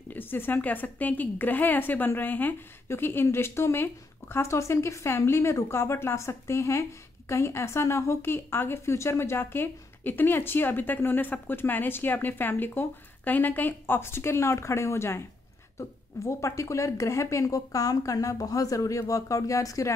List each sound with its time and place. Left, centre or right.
0.1 s a woman's voice: left